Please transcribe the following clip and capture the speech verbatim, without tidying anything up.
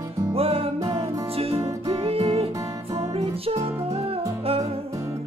Were meant to be for each other.